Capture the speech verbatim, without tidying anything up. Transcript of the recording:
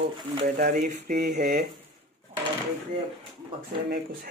Battery free है। और देखिए बक्से में कुछ।